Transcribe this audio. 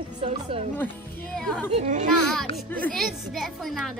So. Yeah. Nah, it's definitely not.